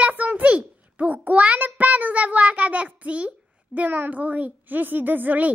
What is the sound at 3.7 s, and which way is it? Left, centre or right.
A child's voice, right.